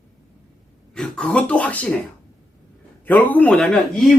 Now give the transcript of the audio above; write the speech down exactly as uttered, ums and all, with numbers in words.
그것도 확신해요. 결국은 뭐냐면 이